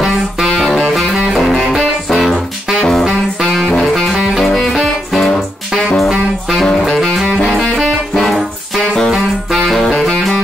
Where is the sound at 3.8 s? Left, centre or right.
Centre.